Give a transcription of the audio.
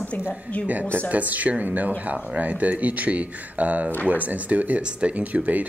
Something that you also... That's sharing know-how, right? The ITRI was and still is the incubator.